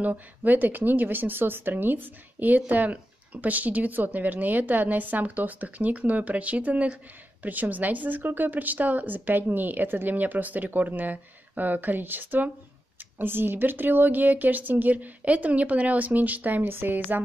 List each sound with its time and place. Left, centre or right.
0.0 s speech: right